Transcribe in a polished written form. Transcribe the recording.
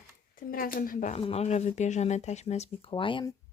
Tym razem chyba może wybierzemy taśmę z Mikołajem.